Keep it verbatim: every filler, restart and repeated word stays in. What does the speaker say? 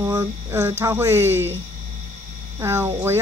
我呃，他会，嗯、呃，我要。